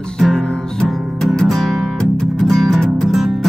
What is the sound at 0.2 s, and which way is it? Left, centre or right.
Music, centre.